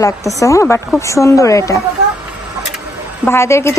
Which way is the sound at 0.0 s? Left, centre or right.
Left.